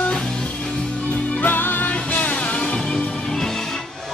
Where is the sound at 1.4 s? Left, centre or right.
Left.